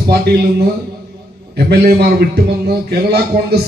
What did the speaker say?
പാർട്ടിയിൽ നിന്ന് MLA-മാർ വിട്ടുവന്ന് കേരള കോൺഗ്രസ്.